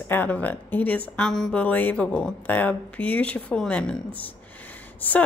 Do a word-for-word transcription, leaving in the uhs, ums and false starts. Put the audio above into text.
Out of it. It is unbelievable. They are beautiful lemons. So.